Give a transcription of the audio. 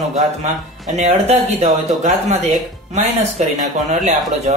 ઘાતમાં, અને અડધા કીધા હોય તો ઘાતમાંથી એક માઇનસ કરી નાખવાનો, એટલે આપણો જવાબ.